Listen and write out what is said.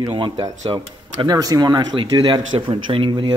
You don't want that. So I've never seen one actually do that except for in training videos.